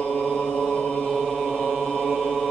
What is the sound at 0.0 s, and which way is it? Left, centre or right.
Chant, centre.